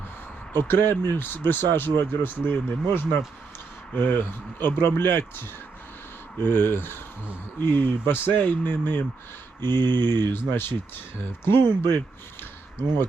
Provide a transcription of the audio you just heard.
Окремі висаджувати рослини, можна обрамляти і басейни ним, і, значить, клумби. От.